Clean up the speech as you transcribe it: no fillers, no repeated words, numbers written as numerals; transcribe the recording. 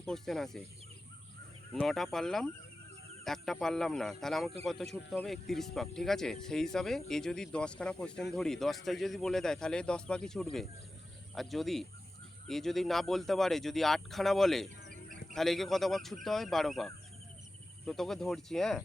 Question আসে, 9টা পারলাম, একটা পারলাম না, তাহলে আমাকে কত ছুটতে হবে? 31 পাক, ঠিক আছে? সেই হিসাবে এ যদি 10খানা কোশ্চেন ধরি, 10টাই যদি বলে দেয় তাহলে এ 10 পাকই ছুটবে। আর যদি এ যদি না বলতে পারে, যদি 8খানা বলে, তাহলে একে কত পাক ছুটতে হবে? 12 পাক। তো তোকে ধরছি, হ্যাঁ।